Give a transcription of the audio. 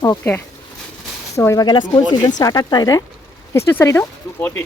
Okay, so ಇವಾಗೆಲ್ಲ school season start ಆಗ್ತಾ ಇದೆ. ಎಷ್ಟು ಸರ್ ಇದು? 240.